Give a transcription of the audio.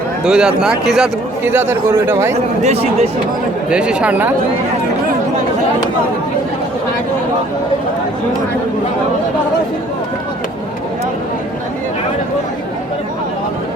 দুই দাঁত না? কি জাতের গরু এটা ভাই? দেশি দেশি। দেশি ষাঁড় না?